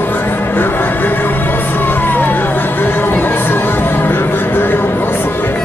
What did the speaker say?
Every day I'm hustling, every day I'm hustling, every day I'm hustling.